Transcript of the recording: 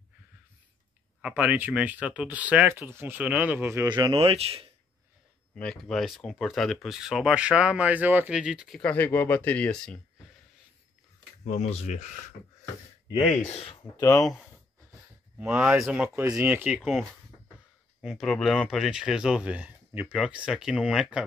Aparentemente está tudo certo, tudo funcionando. Eu vou ver hoje à noite como é que vai se comportar depois que o sol baixar, mas eu acredito que carregou a bateria sim. Vamos ver. E é isso. Então, mais uma coisinha aqui com um problema pra gente resolver. E o pior é que isso aqui não é